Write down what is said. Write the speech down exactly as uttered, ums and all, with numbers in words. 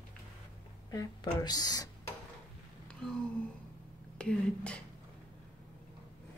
Peppers. Oh, good.